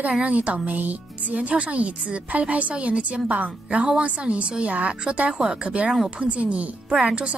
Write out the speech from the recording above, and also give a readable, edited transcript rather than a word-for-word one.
敢让你倒霉。紫妍跳上椅子，拍了拍萧炎的肩膀，然后望向林修崖，说：“待会儿可别让我碰见你，不然周小。”